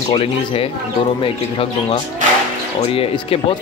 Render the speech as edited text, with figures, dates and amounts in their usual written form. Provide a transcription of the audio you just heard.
Colonies है, दोनों में एक एक रख दूंगा। और ये इसके बहुत।